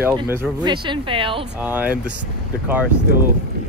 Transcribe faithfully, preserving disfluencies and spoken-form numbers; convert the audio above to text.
Failed miserably. Mission failed. Uh, and the, the car is still